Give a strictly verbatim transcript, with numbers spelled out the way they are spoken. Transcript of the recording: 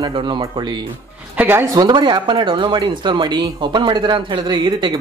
Download ಮಾಡ್ಕೊಳ್ಳಿ. Hey guys, ಒಂದು ಬಾರಿ ಆಪ್ ಅನ್ನ ಡೌನ್ಲೋಡ್ ಮಾಡಿ ಇನ್ಸ್ಟಾಲ್ ಮಾಡಿ ಓಪನ್ ಮಾಡಿದ್ರ ಅಂತ ಹೇಳಿದ್ರೆ ಈ ರೀತಿಯಾಗಿ.